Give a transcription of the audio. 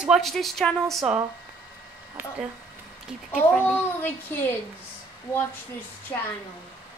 Watch this channel, so I have to keep it kid friendly. All the kids watch this channel.